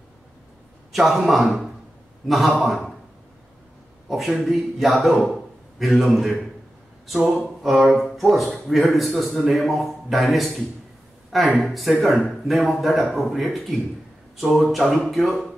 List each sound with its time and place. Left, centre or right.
0.9 s a man's voice: centre
4.1 s a man's voice: centre
7.4 s a sound: centre
8.0 s a man's voice: centre
11.6 s a man's voice: centre